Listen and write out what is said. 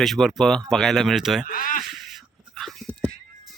Fresh बर्फ बघायला मिळतोय.